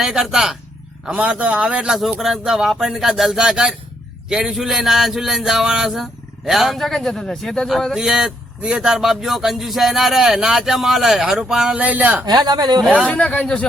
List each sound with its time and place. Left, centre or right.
0.0 s speech: centre
2.1 s speech: centre
7.9 s speech: centre
11.8 s speech: right
12.2 s speech: right
13.1 s a man's voice: left